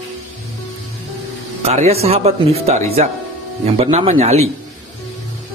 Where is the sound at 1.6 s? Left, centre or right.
Centre.